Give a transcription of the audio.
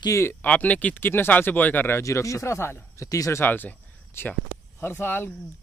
कि आपने कितने साल से बुआई कर रहे हो जीरो? तीसरा साल। अच्छा, तीसरे साल से। अच्छा। हर साल।